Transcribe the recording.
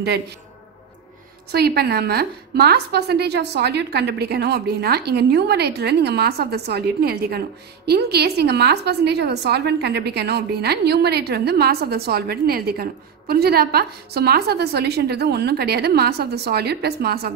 So இப்போ நம்ம mass percentage of solute கண்டுபிடிக்கணும் அப்படின்னா இங்கே நியூமரேட்டரில் நீங்கள் mass of the சால்யூட்னு எழுதிக்கணும். இன்கேஸ் நீங்கள் mass percentage of the solvent கண்டுபிடிக்கணும் அப்படின்னா நியூமரேட்டர் வந்து mass of the சால்வெண்ட்னு எழுதிக்கணும். புரிஞ்சுதாப்பா? So mass of the சொல்யூஷன்றது ஒன்றும் கிடையாது, mass of the solute plus mass of